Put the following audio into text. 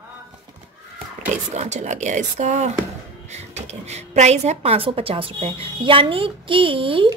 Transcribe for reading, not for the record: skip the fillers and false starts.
Price कहाँ चला गया इसका? ठीक है, प्राइस है 550 रुपये, यानी कि।